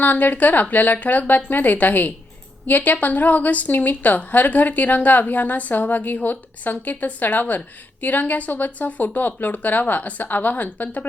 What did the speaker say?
नांदेडकर आपल्याला ठळक बातम्या देत आहे. येत्या 15 ऑगस्ट निमित्त हर घर तिरंगा अभियानात सहभागी होत संकेतस्थळावर तिरंग्यासोबतचा फोटो अपलोड करावा, असं आवाहन पंतप्रधान.